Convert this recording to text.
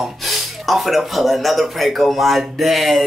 I'm finna pull another prank on my dad.